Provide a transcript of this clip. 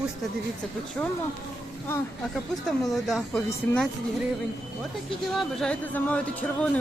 Капуста, дивіться, по чому. А капуста молода по 18 гривень. Отакі діла. Бажаєте замовити червону.